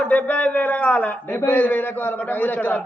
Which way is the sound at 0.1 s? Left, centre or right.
Left.